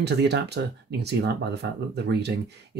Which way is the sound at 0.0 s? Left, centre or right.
Right.